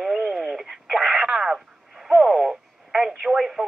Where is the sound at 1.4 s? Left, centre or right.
Centre.